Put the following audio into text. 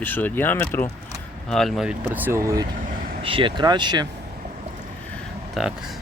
Більшого діаметру. Гальма відпрацьовують ще краще. Так.